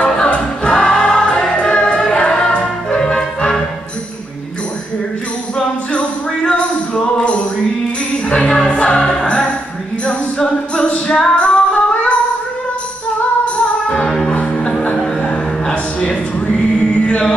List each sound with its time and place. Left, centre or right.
0.0 s music: left
1.5 s choir: left
2.0 s music: centre
5.9 s music: left
11.1 s female singing: left
13.8 s music: left
16.4 s music: left